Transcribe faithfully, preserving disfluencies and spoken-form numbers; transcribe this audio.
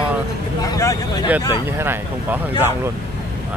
Yên tĩnh như thế này, không có hàng rong luôn.